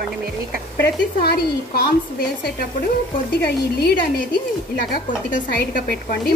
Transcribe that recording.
మీరు ఇక ప్రతిసారి ఈ కార్న్స్ వేసేటప్పుడు కొద్దిగా ఈ లీడ్ అనేది ఇలాగా కొద్దిగా సైడ్గా పెట్టుకోండి.